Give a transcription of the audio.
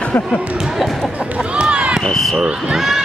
Nice serve, man.